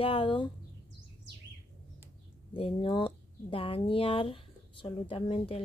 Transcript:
Cuidado de no dañar absolutamente.